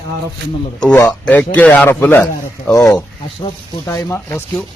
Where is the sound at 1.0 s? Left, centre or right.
Centre.